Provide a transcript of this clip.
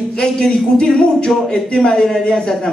Hay que discutir mucho el tema de la Alianza.